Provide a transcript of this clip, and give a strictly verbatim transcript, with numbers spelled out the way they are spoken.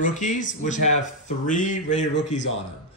Rookies, which have three rated rookies on them.